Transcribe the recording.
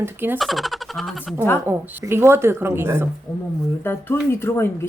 듣긴 했어. 아, 진짜? 어. 리워드 그런 게 있어. 어머머, 나 돈이 들어가 있는 게.